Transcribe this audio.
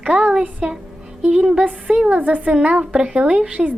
Опускалися, і він безсило засинав, прихилившись.